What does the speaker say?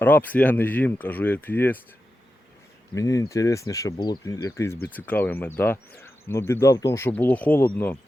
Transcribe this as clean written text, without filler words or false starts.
Рапс я не їм, кажу, як єсть. Мені інтересніше було б якийсь би цікавий мед, да? Но біда в тому, що було холодно.